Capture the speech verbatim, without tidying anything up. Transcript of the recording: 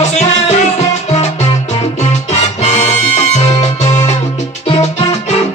Cocinero.